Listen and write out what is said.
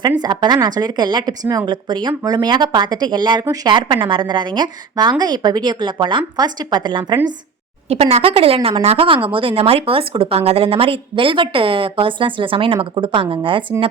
Friends. அப்போ தான் நான் சொல்லியிருக்க எல்லா டிப்ஸுமே உங்களுக்கு புரியும். முழுமையாக பார்த்துட்டு எல்லாருக்கும் ஷேர் பண்ண மறந்துடாதீங்க. வாங்க இப்போ வீடியோக்குள்ளே போகலாம். ஃபர்ஸ்ட் டிப் பார்த்துடலாம் ஃப்ரெண்ட்ஸ். இப்போ நகை கடையில் நம்ம நகை வாங்கும் போது இந்த மாதிரி பர்ஸ் கொடுப்பாங்க. அதில் இந்த மாதிரி வெல்வெட் பர்ஸ்லாம் சில சமயம் நமக்கு கொடுப்பாங்கங்க. சின்ன.